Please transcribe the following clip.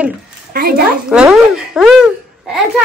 عادي.